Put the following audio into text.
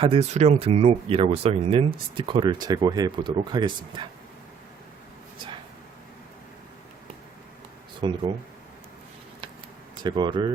카드 수령 등록이라고 써있는 스티커를 제거해 보도록 하겠습니다. 자, 손으로 제거를.